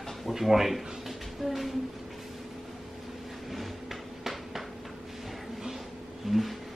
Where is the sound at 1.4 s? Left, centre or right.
Centre.